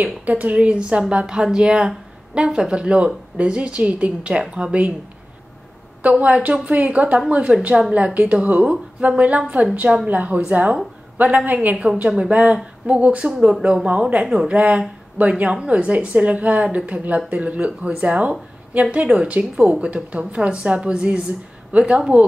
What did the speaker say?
Catherine Samba-Panza đang phải vật lộn để duy trì tình trạng hòa bình. Cộng hòa Trung Phi có 80% là Kitô hữu và 15% là Hồi giáo. Vào năm 2013, một cuộc xung đột đổ máu đã nổ ra bởi nhóm nổi dậy Seleka được thành lập từ lực lượng Hồi giáo nhằm thay đổi chính phủ của Tổng thống François Bozize với cáo buộc.